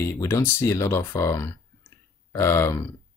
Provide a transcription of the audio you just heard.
We don't see a lot of